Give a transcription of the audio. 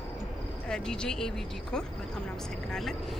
ዲጄ ኤቢ ዲኮር በጣም እናመሰግናለን።